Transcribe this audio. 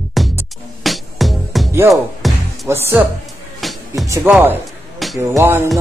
Yo, what's up? It's your boy, your one and